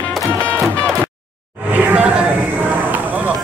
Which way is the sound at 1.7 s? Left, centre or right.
Centre.